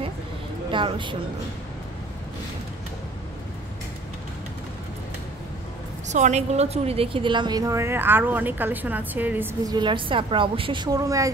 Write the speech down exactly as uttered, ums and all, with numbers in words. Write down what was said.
এটা আরও সুন্দর। সো অনেকগুলো চুড়ি দেখিয়ে দিলাম, এই ধরনের আরও অনেক কালেকশন আছে রিজভি জুয়েলার্সে। আপনারা অবশ্যই শোরুমে।